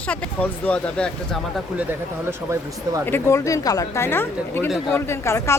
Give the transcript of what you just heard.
সাথে ফলস দেওয়া যাবে। একটা জামাটা খুলে দেখা, তাহলে সবাই বুঝতে পারবে। এটা গোল্ডেন কালার, তাই না? এটা কিন্তু গোল্ডেন কালার।